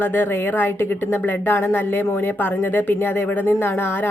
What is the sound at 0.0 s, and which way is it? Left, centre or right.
Speech, left.